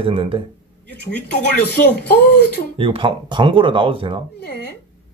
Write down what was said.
됐는데. 이게 종이 또 걸렸어? 어우, 좀. 이거 광고라 나와도 되나? 네.